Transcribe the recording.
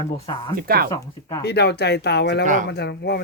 บวก3 19 2 19 พี่เดาใจตาไว้แล้วว่ามันจะ